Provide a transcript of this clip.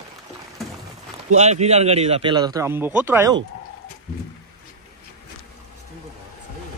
ऊ आयो फेरि अर्को गाडी पेला जस्तो। अम्बो कत्रो आयो हौ।